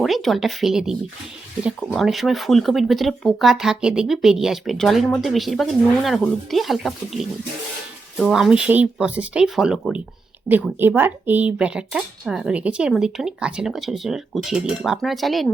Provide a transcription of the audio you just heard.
করে জলটা ফেলে দিবি। এটা খুব অনেক সময় ফুলকপির ভেতরে পোকা থাকে, দেখবি বেরিয়ে আসবে। জলের মধ্যে বেশিরভাগ নুন আর হলুদ দিয়ে হালকা ফুটিয়ে নিবি। তো আমি সেই প্রসেসটাই ফলো করি। দেখুন এবার এই ব্যাটারটা রেখেছি, এর মধ্যে একটুখানি কাঁচা লঙ্কা ছোটো ছোটো কুচিয়ে দিয়ে দেবো। আপনারা চাইলে এর